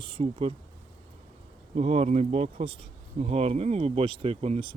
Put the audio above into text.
Супер. Гарний бакфаст. Гарний. Ну, ви бачите, як вони.